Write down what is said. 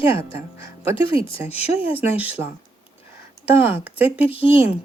Малята, подивіться, що я знайшла. Так, це пір'їнка.